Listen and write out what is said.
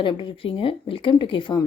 எப்படி இருக்கிறீங்க? Welcome to K farm.